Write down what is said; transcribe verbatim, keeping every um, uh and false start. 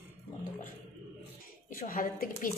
বন্ধ কর। এসব হাতের থেকে পিস।